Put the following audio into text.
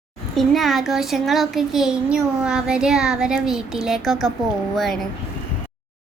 പിന്നെ ആഘോഷങ്ങളൊക്കെ കഴിഞ്ഞു, അവർ അവരെ വീട്ടിലേക്കൊക്കെ പോവുകയാണ്.